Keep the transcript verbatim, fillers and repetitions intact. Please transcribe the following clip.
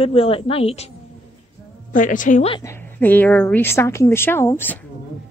Goodwill at night. But I tell you what, they are restocking the shelves.